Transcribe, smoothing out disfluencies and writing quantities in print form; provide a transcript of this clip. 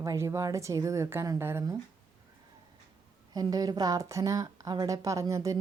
വഴിപാട് ചെയ്തു തീർക്കാനുണ്ടായിരുന്നു. എൻ്റെ ഒരു പ്രാർത്ഥന അവിടെ പറഞ്ഞതിന്.